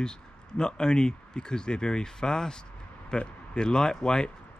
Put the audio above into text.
Not only because they're very fast, but they're lightweight.